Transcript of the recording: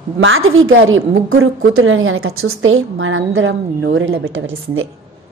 మాధవి గారి ముగ్గురు కూతురులను గనక చూస్తే మనందరం నోరెళ్లబెట్టవలసిందే.